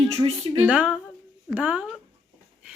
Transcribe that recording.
Ничего себе. Да.